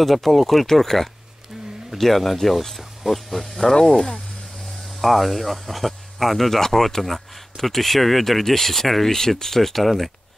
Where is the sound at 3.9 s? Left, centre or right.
Centre.